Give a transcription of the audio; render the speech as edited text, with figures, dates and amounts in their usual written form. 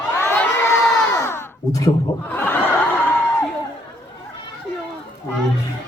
어떻게 알아?